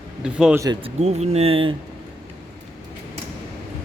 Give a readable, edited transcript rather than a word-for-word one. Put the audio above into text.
Dworzec główny.